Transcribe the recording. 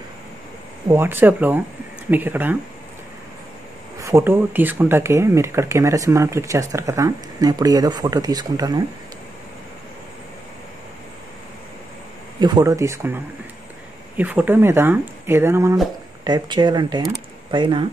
వాట్సాప్లో మీకు ఇక్కడ ఫోటో తీసుకుంటాకే మీరు ఇక్కడ camera symbol click చేస్తారు కదా. నేను ఇప్పుడు ఏదో ఫోటో తీసుకుంటాను. ఈ ఫోటో తీసుకున్నాను. ఈ ఫోటో మీద ఏదైనా మనం టైప్ చేయాలంటే పైన